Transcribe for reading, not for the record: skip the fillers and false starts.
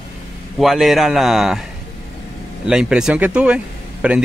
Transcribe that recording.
¿Cuál era la impresión que tuve? Prendí.